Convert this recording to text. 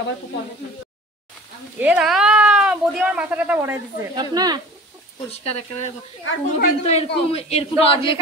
এ রাম, বৌদি আমার মাথা টাথা ভরাই দিছে। আপনার পরিষ্কার একেবারে। কোনোদিন তো এরকম এরকম।